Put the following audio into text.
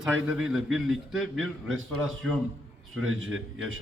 Detaylarıyla birlikte bir restorasyon süreci yaşandı.